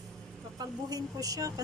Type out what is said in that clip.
Kakalbuhin ko siya.